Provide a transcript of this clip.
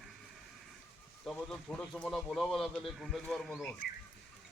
त्याबद्दल थोडंसं मला बोलावं लागेल एक उमेदवार म्हणून.